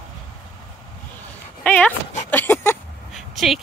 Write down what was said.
Hiya. Cheeky.